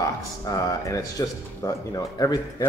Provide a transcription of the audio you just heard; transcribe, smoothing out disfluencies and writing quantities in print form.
Box, and it's just, you know, every